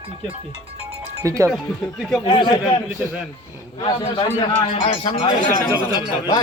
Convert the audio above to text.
Pick up.